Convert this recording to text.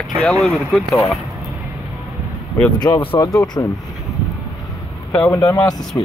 Factory alloy with a good tyre. We have the driver's side door trim, power window master switch.